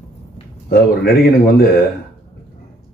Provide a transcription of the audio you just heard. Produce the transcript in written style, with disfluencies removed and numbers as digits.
அதாவது ஒரு நடிகனுக்கு வந்து.